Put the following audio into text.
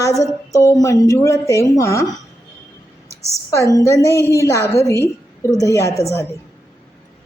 तो मंजूळ तेव्हा, स्पंदनेही लाघवी हृदयात झाले.